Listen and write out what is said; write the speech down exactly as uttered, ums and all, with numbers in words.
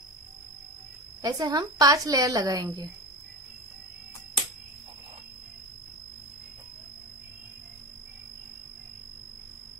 ऐसे हम पांच लेयर लगाएंगे।